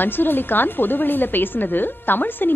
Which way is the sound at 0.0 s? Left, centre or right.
Left.